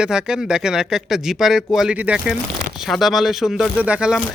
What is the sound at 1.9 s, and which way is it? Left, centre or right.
Speech, right.